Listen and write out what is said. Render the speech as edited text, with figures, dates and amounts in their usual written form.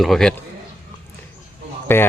พ่อเพชร